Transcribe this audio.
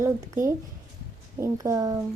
ఉతికి ఇంకా.